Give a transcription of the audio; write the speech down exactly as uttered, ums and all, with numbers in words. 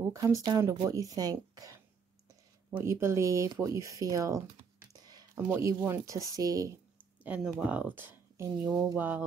All comes down to what you think, what you believe, what you feel, and what you want to see in the world, in your world.